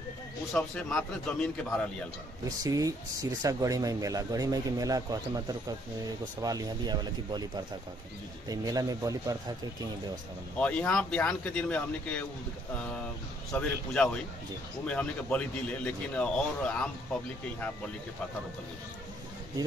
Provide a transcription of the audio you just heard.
उ सबसे मात्र जमीन के भाड़ा लियाल बा। श्री सिरसा गढ़ीमाई मेला, गढ़ीमाई के मेला कहते मात्र एगो सवाल यहाँ भी आवेला कि बलि प्रथा कहते, तो मेला में बलि प्रथा के व्यवस्था बना? और यहाँ बिहान के दिन में हमने के सवेरे पूजा हुई, वो में हमने के बलि दिले, लेकिन और आम पब्लिक के यहाँ बलि के प्रथा रोकल गई।